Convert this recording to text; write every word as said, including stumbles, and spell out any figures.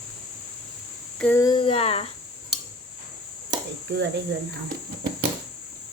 เกลือ ใส่เกลือได้เหือนเอา